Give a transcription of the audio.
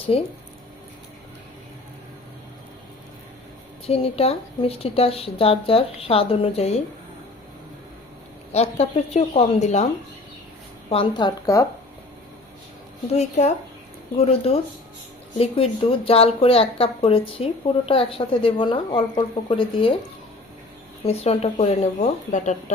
চিনিটা মিষ্টিটা যার যার স্বাদ অনুযায়ী। 1 কাপের চেয়েও কম দিলাম, 1/3 কাপ। 2 কাপ গুঁড়ো দুধ, লিকুইড দুধ জাল করে 1 কাপ করেছি। পুরোটা একসাথে দেব না, অল্প অল্প করে দিয়ে মিশ্রণটা করে নেব ব্যাটারটা।